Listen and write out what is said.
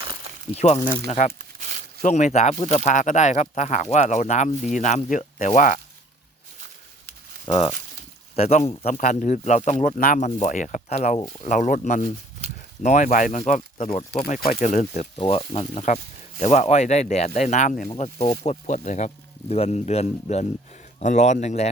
อีกช่วงหนึ่งนะครับ ช่วงเมษาพฤษภาก็ได้ครับ ถ้าหากว่าเราน้ำดีน้ำเยอะ แต่ว่า แต่ต้องสำคัญคือเราต้องรดน้ำมันบ่อยครับ ถ้าเราลดมัน น้อยไปมันก็สะดวกก็ไม่ค่อยเจริญเติบโตมันนะครับ แต่ว่าอ้อยได้แดดได้น้ำเนี่ยมันก็โตพรวดๆเลยครับ เดือน ร้อนๆแรงๆ